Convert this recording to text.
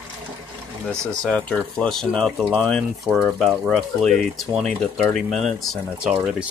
This is after flushing out the line for about roughly 20 to 30 minutes, and it's already